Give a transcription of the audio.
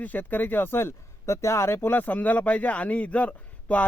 शेतकऱ्याची असेल तर त्या RFOला समजायला पाहिजे आणि जर तो.